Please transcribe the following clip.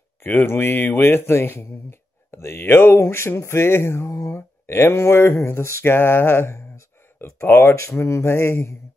Could we with ink the ocean fill, and were the skies of parchment made?